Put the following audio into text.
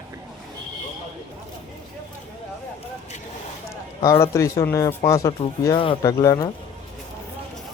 3865 રૂપિયા ઢગલાના.